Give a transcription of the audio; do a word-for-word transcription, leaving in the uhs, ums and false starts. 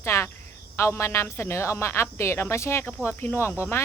จะเอามานำเสนอเอามาอัปเดตเอามาแชร์กับพ่อพี่น้องประมาณ